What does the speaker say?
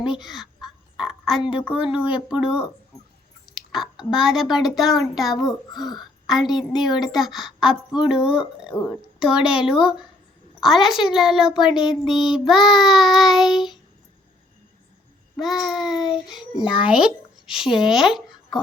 అందుకు నువ్వు ఎప్పుడు బాధపడుతూ ఉంటావు అనింది ఉడత. అప్పుడు తోడేలు ఆలోచనలో పడింది. Bye bye. Like, share.